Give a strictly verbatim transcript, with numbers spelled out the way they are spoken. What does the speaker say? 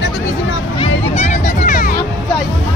তো কিছু না।